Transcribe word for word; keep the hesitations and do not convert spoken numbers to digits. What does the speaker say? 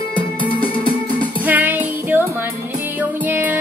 Hai đứa mình yêu nhau.